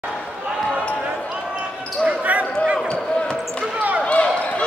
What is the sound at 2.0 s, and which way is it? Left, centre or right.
Basketball bounce, right.